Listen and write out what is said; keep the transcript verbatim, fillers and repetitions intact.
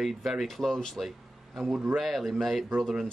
Very closely and would rarely mate brother and